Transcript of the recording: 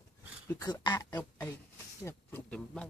Because I am a pimp from the mother.